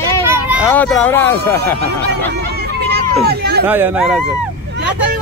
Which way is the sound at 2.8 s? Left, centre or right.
Right.